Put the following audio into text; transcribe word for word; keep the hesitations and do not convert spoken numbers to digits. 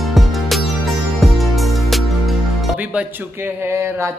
अभी बज चुके हैं रात।